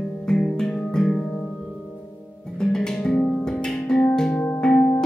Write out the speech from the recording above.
(no speech)